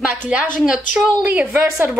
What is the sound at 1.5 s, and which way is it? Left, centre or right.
Speech, right.